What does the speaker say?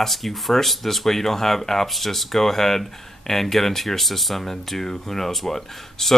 Ask you first. This way you don't have apps just go ahead and get into your system and do who knows what. So.